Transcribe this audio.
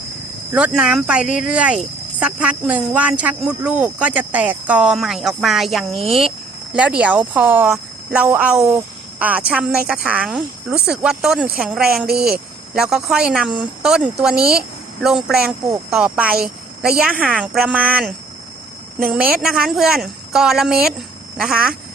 รดน้ำไปเรื่อยๆ สักพักหนึ่งว่านชักมดลูกก็จะแตกกอใหม่ออกมาอย่างนี้ แล้วเดี๋ยวพอเราเอา ชำในกระถางรู้สึกว่าต้นแข็งแรงดี แล้วก็ค่อยนำต้นตัวนี้ลงแปลงปลูกต่อไป ระยะห่างประมาณ 1 เมตรนะคะเพื่อนกอละเมตรนะคะ